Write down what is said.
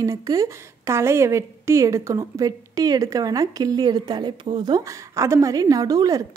மீனுக்கு தலையை வெட்டி எடுக்கணும். வெட்டி எடுக்க வேணாம், கிள்ளி எடுத்தாலே போதும். அது மாதிரி நடுவில் இருக்க.